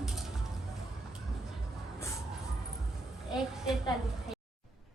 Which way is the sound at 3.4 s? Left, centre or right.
Centre.